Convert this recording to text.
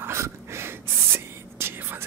Se de fazer.